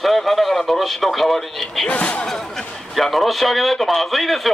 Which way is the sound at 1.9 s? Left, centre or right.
Left.